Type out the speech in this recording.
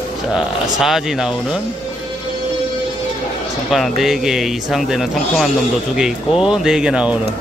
자, 사지 나오는 손가락 4개 이상 되는 통통한 놈도 2개 있고 4개 나오는.